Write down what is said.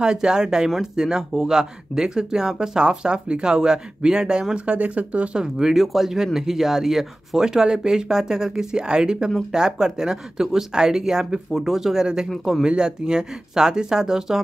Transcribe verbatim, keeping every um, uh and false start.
हज़ार डायमंड्स देना होगा। देख सकते हो यहाँ पर साफ साफ लिखा हुआ है, बिना डायमंड्स का देख सकते हो दोस्तों वीडियो कॉल जो है नहीं जा रही है। फर्स्ट वाले पेज पे आते हैं, अगर किसी आईडी पे हम लोग टैप करते हैं ना तो उस आईडी के यहाँ पे फोटोज़ वगैरह देखने को मिल जाती हैं। साथ ही साथ दोस्तों।